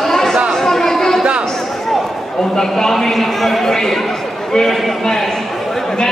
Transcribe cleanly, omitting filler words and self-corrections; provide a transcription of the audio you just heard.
On tatami number 3, first match.